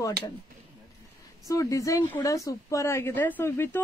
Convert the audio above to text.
Cotton. So design ಕೂಡ super ಆಗಿದೆ. So without.